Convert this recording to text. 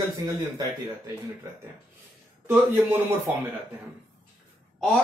Single entity रहते हैं, unit रहते हैं, तो ये मोनोमर फॉर्म में रहते हैं। और